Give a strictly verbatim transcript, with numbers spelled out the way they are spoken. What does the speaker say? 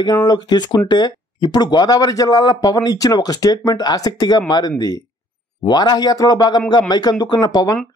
పరిగణనలోకి తీసుకుంటే ఇప్పుడు గోదావరి జిల్లాలో పవన్ ఇచ్చిన ఒక స్టేట్మెంట్ ఆసక్తిగా మారింది. వారాహియాత్రలో భాగంగా మైకందుకున్న పవన్.